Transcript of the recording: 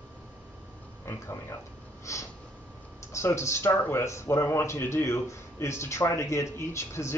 And coming up. So to start with, what I want you to do is to try to get each position.